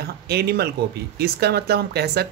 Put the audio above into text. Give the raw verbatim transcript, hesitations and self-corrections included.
Animal को भी। इसका मतलब हम कह सकते।